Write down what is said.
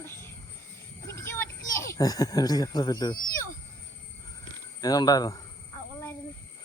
പിടിക്കാൻ പറ്റില്ലേ? പിടിക്കാൻ പറ്റത്തില്ല. ഞാൻ ഉണ്ടായിരുന്നു. കൊള്ളായിരുന്നു.